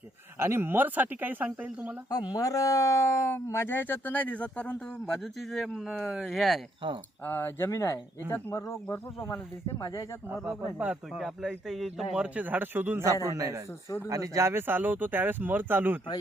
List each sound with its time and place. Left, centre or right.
0.3 s speech: right
2.3 s speech: left; by 6.6 s centre
7.3 s speech: left
9.8 s speech: left
11.2 s speech: centre
12.2 s speech: centre
13.2 s a man's voice: right